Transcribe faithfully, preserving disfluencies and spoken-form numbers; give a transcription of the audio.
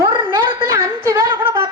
ஒரு நேரத்துல அஞ்சு வேலை கூட.